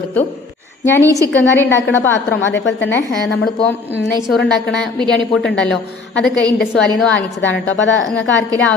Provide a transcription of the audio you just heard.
കൊടുത്തു. ഞാൻ ഈ ചിക്കൻ കറി ഉണ്ടാക്കുന്ന പാത്രം, അതേപോലെ തന്നെ നമ്മളിപ്പോൾ നെയ്ച്ചോറ് ഉണ്ടാക്കുന്ന ബിരിയാണി പോട്ടുണ്ടല്ലോ, അതൊക്കെ ഇൻഡസ് വാലിയിൽ നിന്ന് വാങ്ങിച്ചതാണ് കേട്ടോ. അപ്പോൾ അത് നിങ്ങൾക്ക് ആർക്കെങ്കിലും.